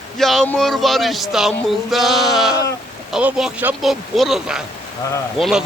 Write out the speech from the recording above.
Yağmur var İstanbul'da. Ama bu akşam bu orada. Ha. Ona.